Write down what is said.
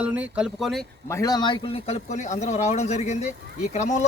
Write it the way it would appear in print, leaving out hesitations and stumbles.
కలుపుకొని మహిళా నాయకుల్ని కలుపుకొని అందరం రావడం జరిగింది. ఈ క్రమంలో.